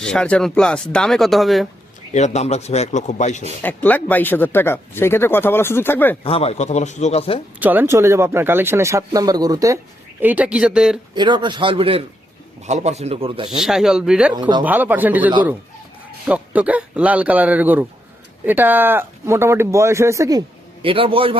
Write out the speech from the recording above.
4.5 plus. দামে কত হবে? এটার দাম রাখছে ভাই 1,22,000। 1,22,000 টাকা। সেই ক্ষেত্রে কথা বলার সুযোগ থাকবে? হ্যাঁ ভাই, কথা বলার সুযোগ আছে। চলেন চলে যাবো আপনার কালেকশনে 7 নাম্বার গরুতে। এইটা কি জাতের? এটাও একটা শাল ব্রিডের ভালো পার্সেন্ট করে দেখেন। শাহিওয়াল ব্রিডের খুব ভালো পার্সেন্টেজের গরু, টকটকে লাল কালারের গরু। এটা মোটামুটি বয়স হয়েছে কি? এটার বয়স?